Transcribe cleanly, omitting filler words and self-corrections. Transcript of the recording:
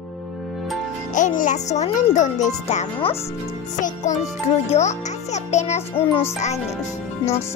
En la zona en donde estamos, se construyó hace apenas unos años.